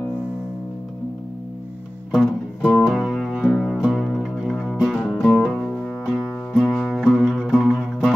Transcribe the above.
(no speech)